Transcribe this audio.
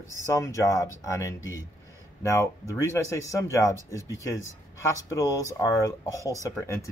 Some jobs on Indeed. Now, the reason I say some jobs is because hospitals are a whole separate entity.